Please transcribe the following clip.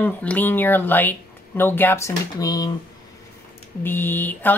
Linear light, no gaps in between. The